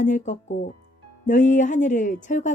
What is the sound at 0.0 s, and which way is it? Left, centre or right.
A woman's voice, left.